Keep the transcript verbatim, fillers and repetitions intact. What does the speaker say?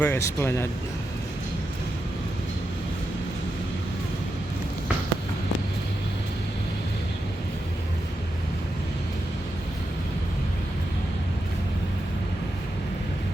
Esplanade.